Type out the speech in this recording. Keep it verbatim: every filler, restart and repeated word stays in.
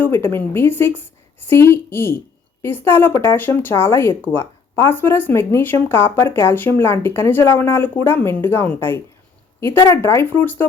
Vitamin B six, C, E. పిస్తాలో potassium చాలా ఎక్కువ. Phosphorus, magnesium, copper, calcium లాంటి ఖనిజ లవణాలు కూడా మెండుగా ఉంటాయి. ఇతర డ్రై ఫ్రూట్స్తో.